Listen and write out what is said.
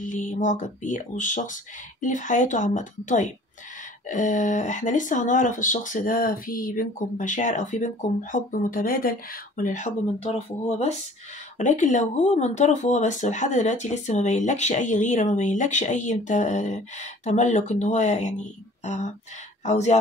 اللي معجب بيه أو الشخص اللي في حياته عامة. طيب إحنا لسه هنعرف الشخص ده في بينكم مشاعر أو في بينكم حب متبادل ولا الحب من طرفه هو بس. ولكن لو هو من طرفه هو بس ولحد دلوقتي لسه ما بينلكش اي غيرة، ما بينلكش اي تملك ان هو يعني عاوز يعرف.